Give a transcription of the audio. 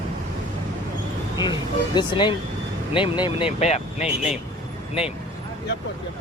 This name, name, name, name, pair, name, name, name.